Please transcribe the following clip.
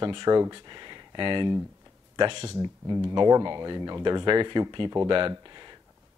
Some strokes, and that's just normal. You know, there's very few people that